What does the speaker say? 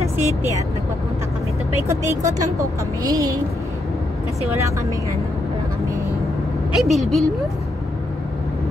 City at nagpapunta kami ito. Paikot-ikot lang po kami. Kasi wala kaming ano, wala kaming... Ay, bilbil mo!